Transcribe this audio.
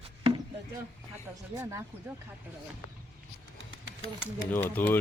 તો જો ખાતર છે, જો નાખું, જો ખાતર હવે સરસ મજાનું. જો ધૂળ.